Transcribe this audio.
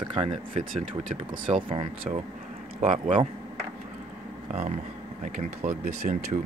The kind that fits into a typical cell phone. So I thought, well, I can plug this into